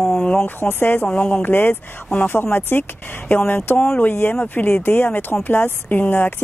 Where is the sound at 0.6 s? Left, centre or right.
Left.